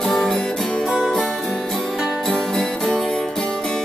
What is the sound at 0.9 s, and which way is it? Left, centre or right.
Music, centre.